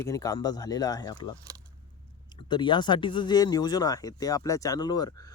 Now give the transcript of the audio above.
ठिकाणी कांदा झालेला आहे आपला. तर यासाठीचं जे नियोजन आहे ते आपल्या चॅनलवर.